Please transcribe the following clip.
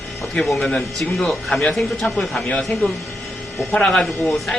어떻게 보면은 지금도 가면 생두 창고에 가면 생두 못 팔아가지고.